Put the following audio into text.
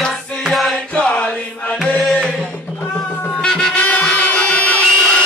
Selassie I calling my name.